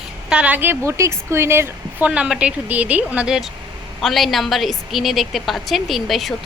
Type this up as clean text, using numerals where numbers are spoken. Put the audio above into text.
তার আগে boutiques কুইনের phone নাম্বারটা একটু দিয়ে দিই। ওনাদের অনলাইন নাম্বার স্ক্রিনে দেখতে পাচ্ছেন, 3/70।